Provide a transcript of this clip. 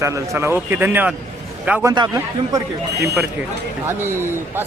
चालेल, चला, ओके, धन्यवाद. गाव कोणतं आपलं? पिंपरखेड. पिंपरखेड. आम्ही.